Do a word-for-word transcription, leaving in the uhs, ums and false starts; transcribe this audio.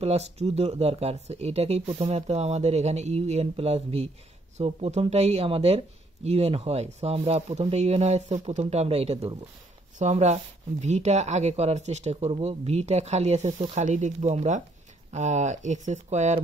Plus two দরকার। So এটাকেই প্রথমে তো আমাদের এখানে U N plus V, so প্রথমটাই আমাদের ইউএন হয়। সো আমরা প্রথমটা ইউএন হয়, সো প্রথমটা আমরা এটা ধরবো। সো আমরা ভিটা আগে করার চেষ্টা করব। ভিটা খালি আছে, সো খালি লিখবো আমরা এক্স স্কোয়ার।